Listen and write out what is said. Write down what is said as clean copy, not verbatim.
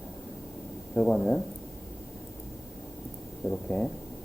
결과는 이렇게.